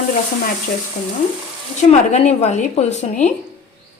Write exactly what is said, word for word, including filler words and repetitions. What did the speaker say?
రసం యాడ్ చేసుకుందాం. కొంచెం మరగనివ్వాలి పులుసుని.